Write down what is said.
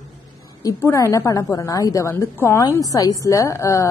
இப்போ நான் என்ன பண்ண போறேன்னா, இதை வந்து காயின் சைஸில்